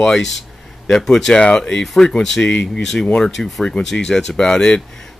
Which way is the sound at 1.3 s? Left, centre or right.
Left.